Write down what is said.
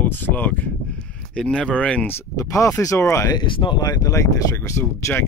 Old slog. It never ends. The path is all right. It's not like the Lake District, which is all jagged.